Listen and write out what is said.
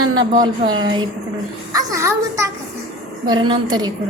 ना बॉल हे पकडून. असं हळू टाकायचा. बरं, नंतर हे करू.